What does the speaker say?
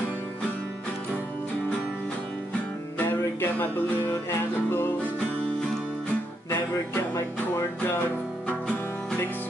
Never get my balloon animals. Never get my corn dog mixed.